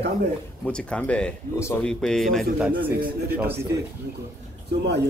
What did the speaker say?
Mo ti kà ń bẹ̀, ó sọ wípé 1936 short story. So máa yẹ.